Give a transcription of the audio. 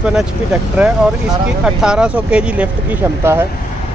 HP tractor है और इसकी 1800 kg lift की क्षमता है।